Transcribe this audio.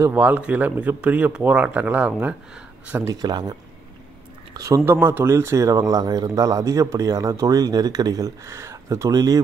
வாழ்க்கையில் மிகப்பெரிய போராட்டங்களை அவங்க சந்திக்கிறாங்க. சொந்தமாக தொழில் செய்கிறவங்களாக இருந்தால் அதிகப்படியான தொழில் நெருக்கடிகள், அந்த தொழிலே.